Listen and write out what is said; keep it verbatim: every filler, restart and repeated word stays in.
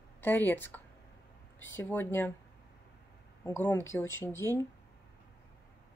Торецк. Сегодня громкий очень день.